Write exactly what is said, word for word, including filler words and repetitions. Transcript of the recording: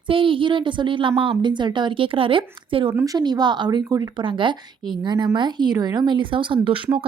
சரி ஹீரோயின்ட்ட சொல்லிடலாமா அப்படின்னு சொல்லிட்டு அவர் கேட்குறாரு. சரி ஒரு நிமிஷம் நீ வா அப்படின்னு கூட்டிகிட்டு போகிறாங்க. எங்கே நம்ம ஹீரோயினும் மெலிசாவும் சந்தோஷமாக.